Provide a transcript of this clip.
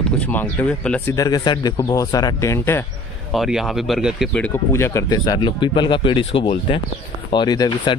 कुछ मांगते हुए। प्लस इधर के साइड देखो बहुत सारा टेंट है और यहाँ पे बरगद के पेड़ को पूजा करते हैं सारे लोग, पीपल का पेड़ इसको बोलते हैं। और इधर के साइड।